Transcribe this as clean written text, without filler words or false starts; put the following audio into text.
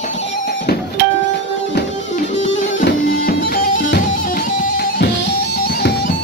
(no speech)